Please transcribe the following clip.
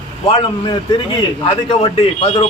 వాళ్ళు తిరిగి అధిక వడ్డీ 10